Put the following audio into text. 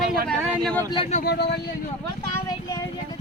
Number plate નો photo કરી લેજો. વળતા આવે એટલે.